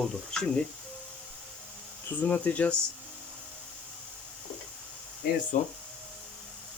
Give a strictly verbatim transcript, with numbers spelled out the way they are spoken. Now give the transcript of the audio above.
Oldu. Şimdi tuzunu atacağız. En son.